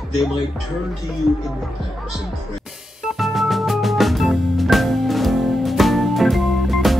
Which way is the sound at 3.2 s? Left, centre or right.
Centre.